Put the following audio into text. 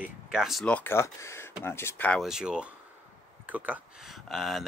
Gas locker, that just powers your cooker, and